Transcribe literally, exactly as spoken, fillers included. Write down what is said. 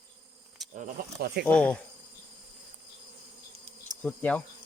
เออแล้วก็ขอเช็ค โอ้ สุดเจ๋ว